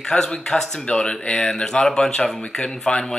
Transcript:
Because we custom built it and there's not a bunch of them, we couldn't find one.